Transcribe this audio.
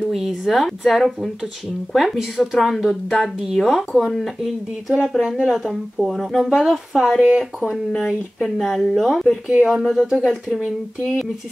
Louise 0.5. Mi ci sto trovando da Dio. Con il dito la prendo e la tampono. Non vado a fare con il pennello perché ho notato che altrimenti mi si